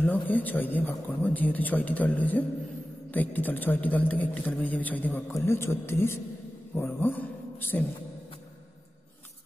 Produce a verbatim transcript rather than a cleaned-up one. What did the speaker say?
ষোলোকে ছয় দিয়ে ভাগ করবো, যেহেতু ছয়টি তল রয়েছে তো একটি তল, ছয়টি তল থেকে একটি তল বেরিয়ে যাবে, ছয় দিয়ে ভাগ করলে ছত্রিশ বর্গ সেমি।